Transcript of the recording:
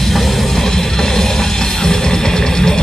(no speech)